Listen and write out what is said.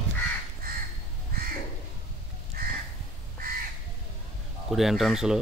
గుడి ఎంట్రన్స్లో.